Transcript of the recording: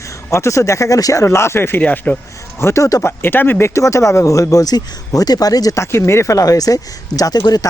অথচ দেখা গেল সে আরও লাশ হয়ে ফিরে আসলো। হতেও তো পারে, এটা আমি ব্যক্তিগতভাবে বলছি, হতে পারে যে তাকে মেরে ফেলা হয়েছে যাতে করে।